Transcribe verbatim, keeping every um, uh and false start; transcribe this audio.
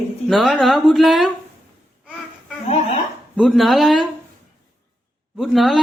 નવા નવા બૂટ લાયો? બૂટ ના લાયો? બૂટ ના.